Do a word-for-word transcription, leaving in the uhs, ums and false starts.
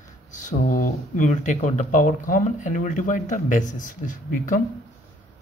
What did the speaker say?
So we will take out the power common and we will divide the bases. This will become.